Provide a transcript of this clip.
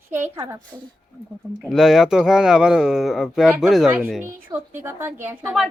সেই খারাপ করে। এতখান আবার পেট ভরে যাবে নি। সত্যি কথা গ্যাস। তোমার।